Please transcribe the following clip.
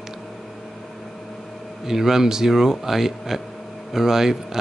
In ramp 0, I arrive